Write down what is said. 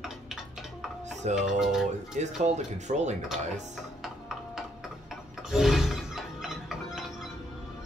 So it is called a controlling device.